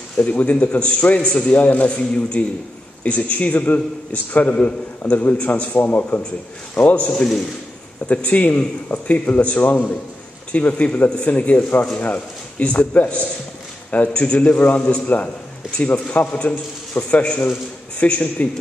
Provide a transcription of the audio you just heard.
That within the constraints of the IMF-EU deal is achievable, is credible, and that will transform our country. I also believe that the team of people that surround me, the team of people that the Fine Gael Party have, is the best to deliver on this plan. A team of competent, professional, efficient people.